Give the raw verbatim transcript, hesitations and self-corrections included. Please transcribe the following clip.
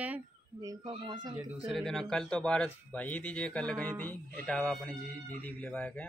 देखो मौसम ये दूसरे दिन, कल तो बारिश भई थी, जे कल गई थी इटावा अपनी जी दीदी के लिए के।